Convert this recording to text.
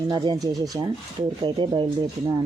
నిమజ్జనం చేసేసాం. టూర్కి అయితే బయలుదేరుతున్నాం.